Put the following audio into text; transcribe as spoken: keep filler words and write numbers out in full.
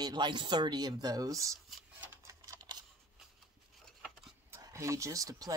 Like thirty of those pages to play.